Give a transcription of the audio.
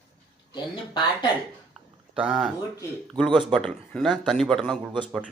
தண்ணி பாட்டில். குளுக்கோஸ் பாட்டில் இல்லை, தண்ணி பாட்டில்னா குளுக்கோஸ் பாட்டில்.